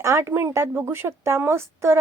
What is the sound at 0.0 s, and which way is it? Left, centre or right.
Speech, right.